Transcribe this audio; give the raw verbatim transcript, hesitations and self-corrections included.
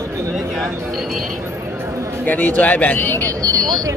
给你坐那边。